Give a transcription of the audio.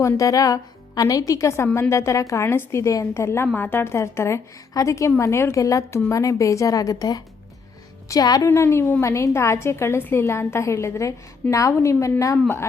ಒಂಥರ ಅನೈತಿಕ ಸಂಬಂಧ ಥರ ಕಾಣಿಸ್ತಿದೆ ಅಂತೆಲ್ಲ ಮಾತಾಡ್ತಾ ಇರ್ತಾರೆ. ಅದಕ್ಕೆ ಮನೆಯವ್ರಿಗೆಲ್ಲ ತುಂಬಾ ಬೇಜಾರಾಗುತ್ತೆ. ಚಾರುನ ನೀವು ಮನೆಯಿಂದ ಆಚೆ ಕಳಿಸ್ಲಿಲ್ಲ ಅಂತ ಹೇಳಿದ್ರೆ ನಾವು ನಿಮ್ಮನ್ನು.